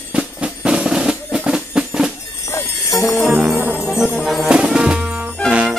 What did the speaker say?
(no speech)